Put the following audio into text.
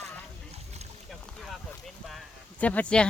จะพะเจ้า